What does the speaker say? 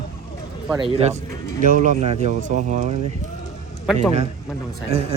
พอได้อยู่ดอก เดี๋ยวรอบหน้าเที่ยวซอฮอมันเลย มันต้องใส่ เออ